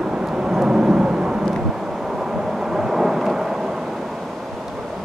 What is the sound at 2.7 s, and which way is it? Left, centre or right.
Thunder, centre.